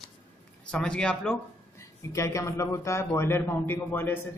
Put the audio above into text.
समझ गए आप लोग क्या क्या मतलब होता है बॉयलर माउंटिंग और बॉयलर से।